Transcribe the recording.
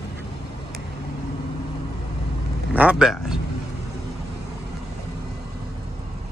Not bad.